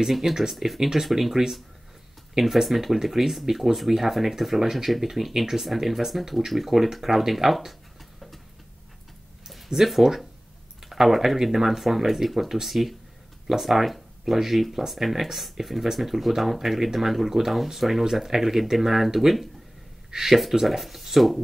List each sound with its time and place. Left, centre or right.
0.4 s speech: centre
9.7 s speech: right
10.9 s speech: centre